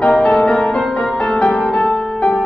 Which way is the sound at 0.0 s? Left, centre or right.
Left.